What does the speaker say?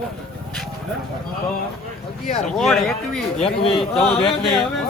11, 16, 21. 21, 14, 21.